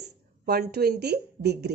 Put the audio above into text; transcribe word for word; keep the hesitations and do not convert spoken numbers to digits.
one twenty degree.